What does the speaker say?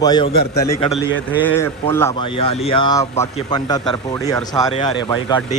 भाई वो घर तले कट लिए थे, पोला भाई आ लिया, बाकी पंडा तरपोड़ी और सारे आ रहे भाई गाड़ी।